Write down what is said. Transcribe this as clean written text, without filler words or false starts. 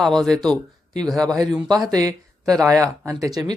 आवाज येतो. ती घराबाहेर येऊन पाहते तर राया आणि त्याचे मित्र.